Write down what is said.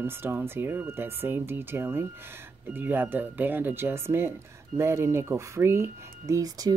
Gemstones here with that same detailing. You have the band adjustment, lead and nickel free. These two.